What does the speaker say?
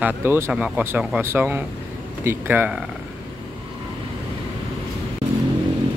1 sama 003.